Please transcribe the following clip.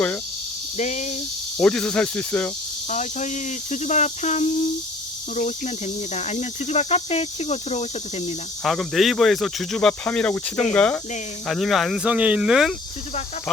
거예요? 네. 어디서 살 수 있어요? 저희 주주바 팜으로 오시면 됩니다. 아니면 주주바 카페 치고 들어오셔도 됩니다. 아, 그럼 네이버에서 주주바 팜이라고 치던가 네. 아니면 안성에 있는 주주바 카페.